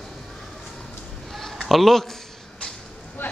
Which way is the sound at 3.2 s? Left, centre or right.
Left.